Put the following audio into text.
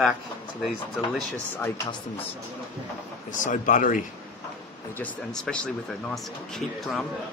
Back to these delicious A Customs. They're so buttery. They're just, and especially with a nice kick drum.